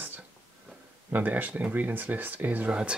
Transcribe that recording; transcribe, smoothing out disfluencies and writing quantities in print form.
Now the actual ingredients list is right